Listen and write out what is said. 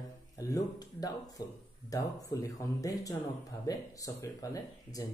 Looked doubtful, ডাউটফুলি, সন্দেহজনকভাৱে চফিৰ ফালে।